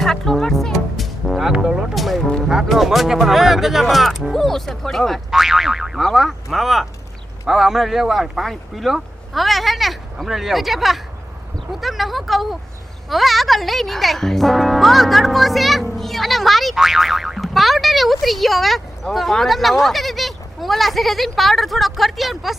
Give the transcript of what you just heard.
ખાટલો મળશે? ખાટલો લોટો. ખાટલો મળશે પણ હમણાં. ગજાબા. હું છે થોડી વાર. માવા. માવા. માવા હમણાં લેવા, પાણી પી લો. હવે હે ને. હમણાં લઈ આવો. ગજબા, હું તમને શું કહું, હવે આગળ નહીં નીંદાય, બહુ તડકો છે અને મારી પાવડર ઉતરી ગયો. હવે તો હું તમને શું કહેતી હતી, હું ઓલા સીધે જઈને પાવડર થોડો કરતી આવું ને.